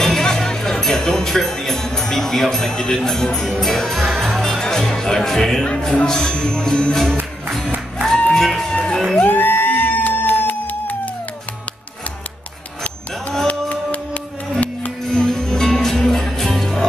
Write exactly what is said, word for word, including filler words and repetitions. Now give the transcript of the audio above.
Yeah, don't trip me and beat me up like you did in the movie, okay? I can't conceive this tender feeling now that you.